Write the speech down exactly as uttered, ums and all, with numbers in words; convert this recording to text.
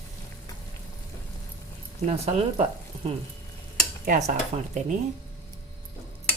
ಇನ್ನೊಂದು ಸ್ವಲ್ಪ ಹ್ಞೂ ಗ್ಯಾಸ್ ಆಫ್ ಮಾಡ್ತೇನೆ.